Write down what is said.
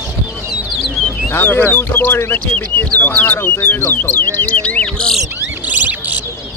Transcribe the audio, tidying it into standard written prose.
Now be a loser boy in the big cage, the man had out there just out. Yeah, you don't know.